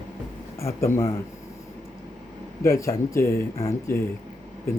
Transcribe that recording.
อาตมา ได้ฉันเจอาหารเจเป็น